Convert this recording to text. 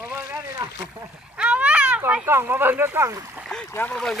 ມາເບິ່ງແດ່ນີ້ນະ. ເອົາວ່າ ກ້ອງ ກ້ອງ ມາເບິ່ງເດີກ້ອງ ຢ່າມາເບິ່ງເ